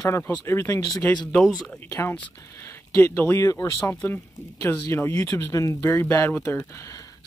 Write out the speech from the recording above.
Trying to post everything just in case those accounts get deleted or something, because, you know, YouTube's been very bad with their